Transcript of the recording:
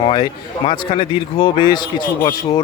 হয়। মাঝখানে দীর্ঘ বেশ কিছু বছর।